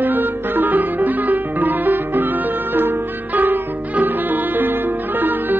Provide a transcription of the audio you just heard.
(no speech)